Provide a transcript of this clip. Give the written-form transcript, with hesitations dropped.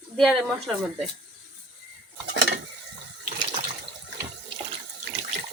দিয়ে দেয় মশলার মধ্যে।